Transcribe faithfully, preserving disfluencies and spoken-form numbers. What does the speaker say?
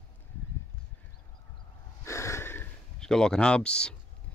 She's got locking hubs.